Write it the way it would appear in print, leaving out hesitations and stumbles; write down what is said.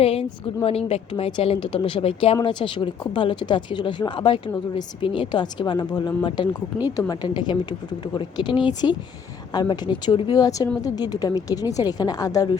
Friends, good morning, back to my channel. তো তোমরা সবাই কেমন আছো? আশা করি খুব ভালো আছো। তো আজকে চলে আসলাম আবার একটা নতুন রেসিপি নিয়ে। তো আজকে বানাবো হলো মাটন ঘুগনি। তো মাটনটাকে আমি টুকরো টুকরো করে কেটে নিয়েছি, আর মাটনের চর্বিও আছে ওর মধ্যে দিয়ে দুটো আমি কেটে নিয়েছি। আর এখানে আদা,